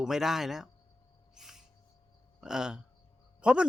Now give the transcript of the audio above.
ไม่ได้แล้ว เพราะมัน